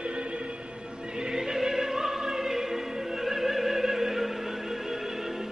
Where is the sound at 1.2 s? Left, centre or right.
Centre.